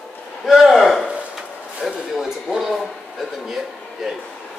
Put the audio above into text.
Это делается горлом, это не я.